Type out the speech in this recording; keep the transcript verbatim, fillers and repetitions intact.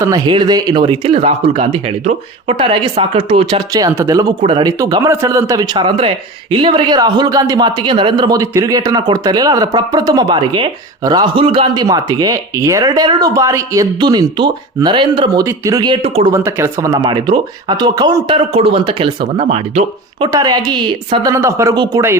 ಹೇಳಿದೆ ಎನ್ನುವ ರೀತಿಯಲ್ಲಿ ರಾಹುಲ್ ಗಾಂಧಿ ಹೇಳಿದ್ರು. ಒಟ್ಟಾರೆಯಾಗಿ ಸಾಕಷ್ಟು ಚರ್ಚೆ ಅಂತದೆಲ್ಲವೂ ಕೂಡ ನಡೀತು. ಗಮನ ಸೆಳೆದಂತ ವಿಚಾರ ಅಂದ್ರೆ, ಇಲ್ಲಿವರೆಗೆ ರಾಹುಲ್ ಗಾಂಧಿ ಮಾತಿಗೆ ನರೇಂದ್ರ ಮೋದಿ ತಿರುಗೇಟನ್ನ ಕೊಡ್ತಾ ಇರಲಿಲ್ಲ. ಅದರ ಪ್ರಪ್ರಥಮ ಬಾರಿಗೆ ರಾಹುಲ್ ಗಾಂಧಿ ಮಾತಿಗೆ ಎರಡೆರಡು ಬಾರಿ ಎದ್ದು ನಿಂತು ನರೇಂದ್ರ ಮೋದಿ ತಿರುಗೇಟು ಕೊಡುವಂತ ಕೆಲಸವನ್ನ ಮಾಡಿದ್ರು ಅಥವಾ ಕೌಂಟರ್ ಕೊಡುವಂತ ಕೆಲಸವನ್ನ ಮಾಡಿದ್ರು. ಒಟ್ಟಾರೆಯಾಗಿ ಸದನದ ಹೊರಗೂ ಕೂಡ.